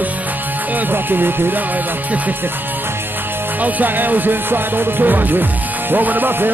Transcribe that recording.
Fucking wicked, don't worry. Outside L's inside all the crew. Over the bucket.